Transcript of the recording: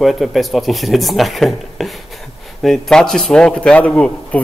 Което е 500 000 знака. Това число, ако трябва да го